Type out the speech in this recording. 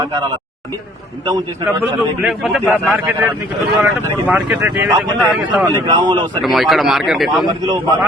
డబ్బులు లేకపోతే market rate మీకు డబ్బులు కావాలంటే ఇప్పుడు మార్కెట్ రేట్ ఏ విధంగా ఉందో అలాగే ఇస్తామన్నారు. గ్రామంలో అంటే ఇక్కడ మార్కెట్ ఎట్లా ఉంది? పరిధిలో.